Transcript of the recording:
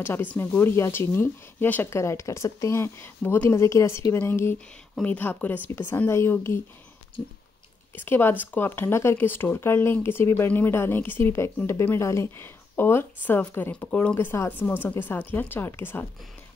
आप इसमें गुड़ या चीनी या शक्कर ऐड कर सकते हैं। बहुत ही मज़े की रेसिपी बनेगी। उम्मीद है आपको रेसिपी पसंद आई होगी। इसके बाद इसको आप ठंडा करके स्टोर कर लें, किसी भी बर्नी में डालें, किसी भी पैकिंग डब्बे में डालें और सर्व करें पकौड़ों के साथ, समोसों के साथ या चाट के साथ।